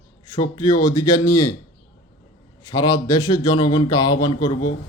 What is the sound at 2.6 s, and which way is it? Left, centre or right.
Speech, centre.